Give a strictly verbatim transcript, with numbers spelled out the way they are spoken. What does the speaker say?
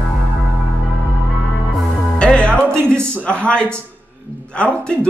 Hey, I don't think this height, I don't think.